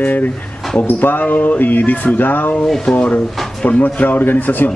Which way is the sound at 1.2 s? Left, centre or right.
Left.